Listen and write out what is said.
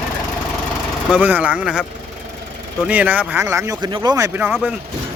มาเบิ่งข้างหลังนะครับ ตัวนี้นะครับหางหลังยกขึ้นยกลงให้พี่น้องเขาเบิ่ง